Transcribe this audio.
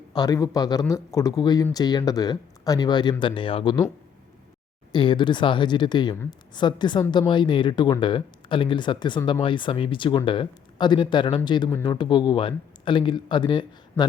അറിവ് പകർന്ന് കൊടുക്കുകയും ചെയ്യേണ്ടത് അനിവാര്യം തന്നെയാകുന്നു. ഏതൊരു സാഹചര്യത്തെയും സത്യസന്ധമായി നേരിട്ടുകൊണ്ട് അല്ലെങ്കിൽ സത്യസന്ധമായി സമീപിച്ചുകൊണ്ട് അതിനെ തരണം ചെയ്ത് മുന്നോട്ട് പോകുവാൻ അല്ലെങ്കിൽ അതിനെ.